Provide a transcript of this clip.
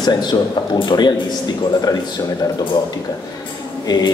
Senso appunto realistico la tradizione tardogotica. E